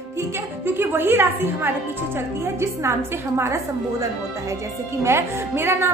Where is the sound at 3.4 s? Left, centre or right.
Right.